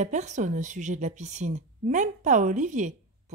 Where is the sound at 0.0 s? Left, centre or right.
Right.